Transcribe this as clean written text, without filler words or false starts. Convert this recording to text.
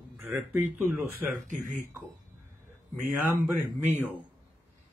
Repito y lo certifico, mi hambre es mío.